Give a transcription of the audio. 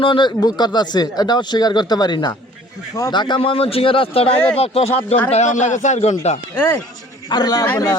বুক করতেছে, এটা অস্বীকার করতে পারি না। ঢাকা ময়মনসিংহের রাস্তাটা আগে লাগতো 7 ঘন্টা, এখন লাগে 4 ঘন্টা। আর লাগবে না।